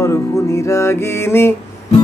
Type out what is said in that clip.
শুনি ৰাগিনী।